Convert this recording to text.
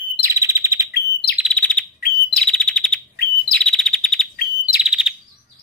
(no speech)